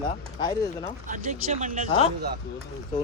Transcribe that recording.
काय रे त्याचं नाव? अध्यक्ष मंडळ. हा?